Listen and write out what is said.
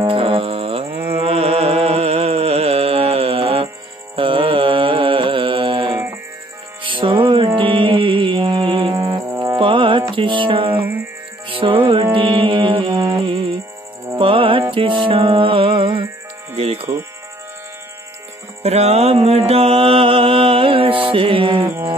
Sodhi Patshah, Sodhi Patshah. अग्गें दिक्खो, रामदास।